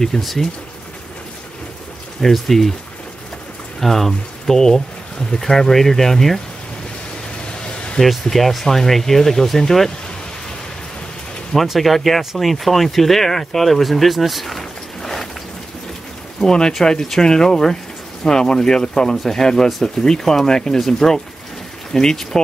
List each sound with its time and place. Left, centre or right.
0.2 s speech: centre
2.2 s speech: centre
3.8 s speech: centre
7.4 s a sound: left
8.0 s speech: centre
11.6 s speech: centre
14.6 s boat: centre
16.3 s speech: centre